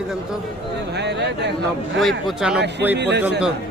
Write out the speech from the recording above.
90-95 পর্যন্ত।